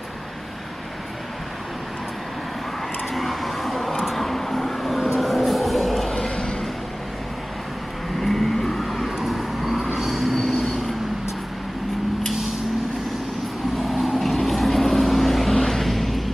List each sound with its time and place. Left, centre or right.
3.2 s vehicle: centre
6.1 s a sound: centre
8.2 s vehicle: centre
13.7 s vehicle: centre